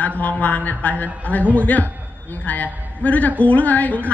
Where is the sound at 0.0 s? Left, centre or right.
Left.